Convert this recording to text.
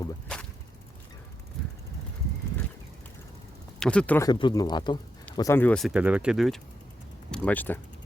А тут трохи бруднувато. Отам велосипеди викидають. Бачите?